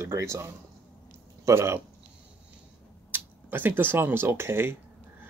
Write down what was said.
A great song. But I think this song was okay.